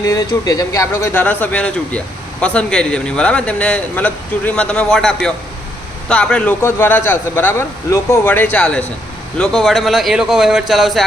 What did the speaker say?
ચૂંટીએ, જેમ કે આપણે કોઈ ધારાસભ્યને ચૂંટ્યા, પસંદ કરી તેમની, બરાબર? તેમને મતલબ ચૂંટણીમાં તમે વોટ આપ્યો, તો આપણે લોકો દ્વારા ચાલશે, બરાબર? લોકો વડે ચાલે છે. લોકો વડે મતલબ એ લોકો વહીવટ ચલાવશે.